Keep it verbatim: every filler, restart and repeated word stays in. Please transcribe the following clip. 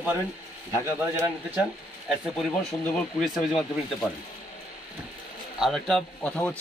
পারেন। ঢাকার বাইরে যারা নিতে চান, এস এ পরিবহন, সুন্দরবন কুরিয়ার সার্ভিসের মাধ্যমে নিতে পারেন। আর একটা কথা হচ্ছে।